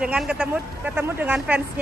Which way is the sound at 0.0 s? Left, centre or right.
Centre.